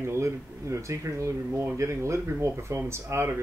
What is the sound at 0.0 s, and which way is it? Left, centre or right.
Speech, right.